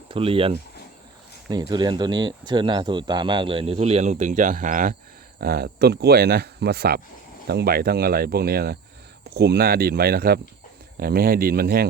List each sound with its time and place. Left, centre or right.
0.1 s speech: right